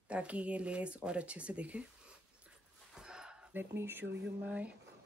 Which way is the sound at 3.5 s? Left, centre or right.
Right.